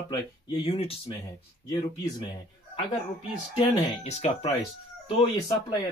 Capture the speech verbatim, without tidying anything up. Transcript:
ये यूनिट्स में है, ये रुपीज में है। अगर रुपीज टेन है इसका प्राइस, तो ये सप्लायर।